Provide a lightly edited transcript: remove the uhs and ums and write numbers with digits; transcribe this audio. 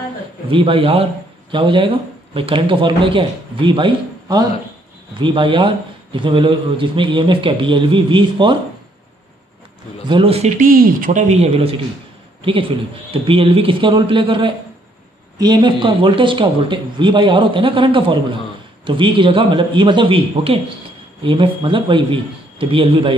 We by are क्या हो जाएगा भाई? करंट का फॉर्मूला क्या है? V by R, V by R, जिसमें EMF क्या है? BLV, V for velocity, छोटा वी है वेलोसिटी, ठीक है। चलिए, तो BLV किसका रोल प्ले कर रहा है? EMF का, वोल्टेज का। Voltage V by are होता है ना करंट का फॉर्मूला, तो वी की जगह मतलब ई मतलब we, okay, EMF मतलब वही वी, तो BLV by.